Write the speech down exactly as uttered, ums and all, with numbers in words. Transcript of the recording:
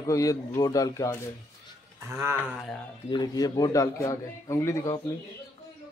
देखो ये वोट डाल के आ गए। हाँ यार। ये देखिए, ये वोट डाल के आ गए। उंगली दिखाओ अपनी।